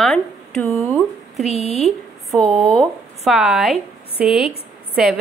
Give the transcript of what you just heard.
1, 2, 3, 4, 5, 6, 7.